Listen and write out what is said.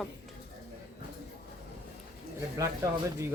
এটা ব্ল্যাকটা হবে 2।